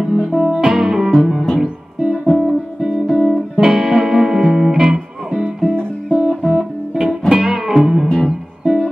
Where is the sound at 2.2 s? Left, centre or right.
Centre.